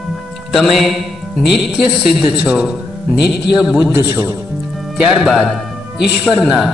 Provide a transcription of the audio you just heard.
તમે નિત્ય સિદ્ધ છો, નિત્ય બુદ્ધ છો. ત્યારબાદ ઈશ્વરના